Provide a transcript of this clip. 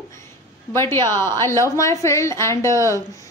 But yeah, I love my field and.